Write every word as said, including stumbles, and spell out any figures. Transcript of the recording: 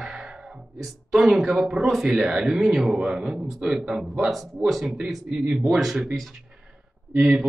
Из тоненького профиля алюминиевого, ну, стоит там двадцать восемь, тридцать и, и больше тысяч. И